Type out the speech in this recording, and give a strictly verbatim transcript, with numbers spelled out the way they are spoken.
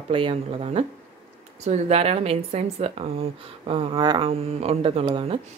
Apply ചെയ്യുക എന്നുള്ളതാണ്. So ഇത് ധാരാളം എൻസൈംസ് ഉണ്ടെന്നുള്ളതാണ്.